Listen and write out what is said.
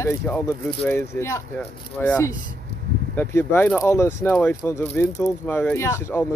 Een beetje ander bloed doorheen zit. Ja, maar precies. Ja, dan heb je bijna alle snelheid van zo'n windhond, maar ietsjes ander.